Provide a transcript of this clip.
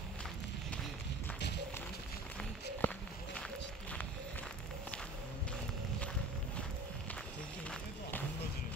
저렇게 해도 안 무너지는.